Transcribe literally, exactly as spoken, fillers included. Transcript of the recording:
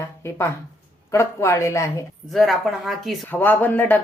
हे पहा, कडक वाळलेला आहे. जर आपण हा किस हवाबंद डब्यात.